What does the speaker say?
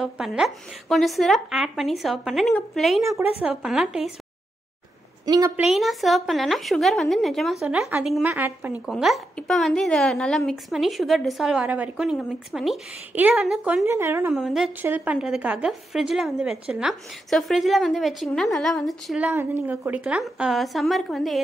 பண்ணல, கொஞ்சம் syrup add பண்ணி சர்வ் பண்ணேன். நீங்கள் ப்ளெயினாக கூட சர்வ் பண்ணலாம். டேஸ்ட் நீங்கள் ப்ளெயினாக சர்வ் பண்ணலன்னா சுகர் வந்து நிஜமாக சொல்கிறேன் அதிகமாக ஆட் பண்ணிக்கோங்க. இப்போ வந்து இதை நல்லா மிக்ஸ் பண்ணி சுகர் டிசால்வ் ஆகிற வரைக்கும் நீங்கள் மிக்ஸ் பண்ணி இதை வந்து கொஞ்ச நேரம் நம்ம வந்து சில் பண்ணுறதுக்காக ஃப்ரிட்ஜில் வந்து வச்சிடலாம். ஸோ ஃப்ரிட்ஜில் வந்து வச்சிங்கன்னா நல்லா வந்து சில்லாக வந்து நீங்கள் குடிக்கலாம். சம்மருக்கு வந்து.